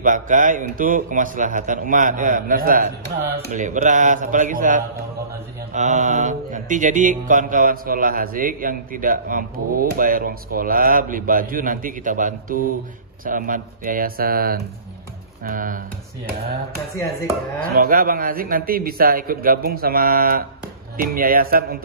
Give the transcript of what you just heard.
Dipakai untuk kemaslahatan umat ya, benar Ustaz? Beli beras, apalagi Ustaz? Nanti jadi kawan-kawan sekolah Haziq yang tidak mampu bayar uang sekolah, beli baju, nanti kita bantu sama yayasan. Nah, Terima kasih Haziq ya. Semoga Bang Haziq nanti bisa ikut gabung sama tim yayasan untuk